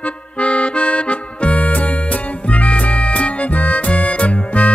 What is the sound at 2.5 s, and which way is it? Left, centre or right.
Music, left.